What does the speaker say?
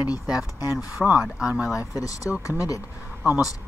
Theft and fraud on my life that is still committed almost